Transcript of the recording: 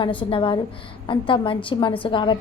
మనసున్నవారు, అంత మంచి మనసు కాబట్టి.